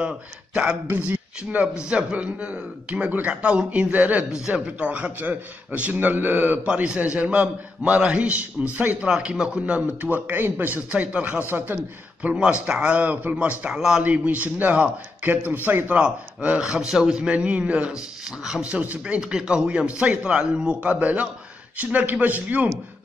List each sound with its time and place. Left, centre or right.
0.8 s a man's voice: right
6.7 s a man's voice: centre
11.5 s a man's voice: right
12.2 s a man's voice: centre
13.7 s speech: centre
14.0 s a man's voice: right
16.0 s a man's voice: centre